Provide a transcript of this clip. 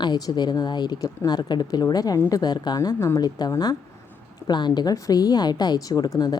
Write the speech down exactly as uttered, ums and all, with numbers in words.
അയച്ചു തരുന്നതായിരിക്കും. നറുക്കെടുപ്പിലൂടെ രണ്ട് പേർക്കാണ് നമ്മൾ ഇത്തവണ പ്ലാന്റുകൾ ഫ്രീ ആയിട്ട് അയച്ചു കൊടുക്കുന്നത്.